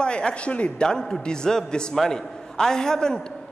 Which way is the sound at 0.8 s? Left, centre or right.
Centre.